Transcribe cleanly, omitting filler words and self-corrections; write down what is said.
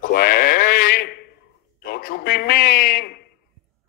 Clay, don't you be mean.